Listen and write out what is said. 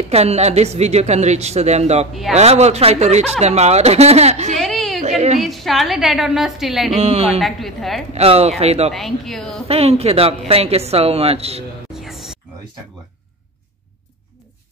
This video can reach to them, Doc. Yeah. I will try to reach them out. Sherry, you can reach Charlotte. I don't know, still I didn't contact with her. Oh, okay, Doc. Thank you. Thank you, Doc. Yeah. Thank you so much. Yes. Start.